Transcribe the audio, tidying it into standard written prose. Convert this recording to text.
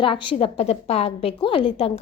ದ್ರಾಕ್ಷಿ ದಪ್ಪ ದಪ್ಪ ಆಗಬೇಕು, ಅಲ್ಲಿ ತನಕ.